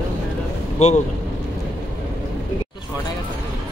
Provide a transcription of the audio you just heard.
Go go.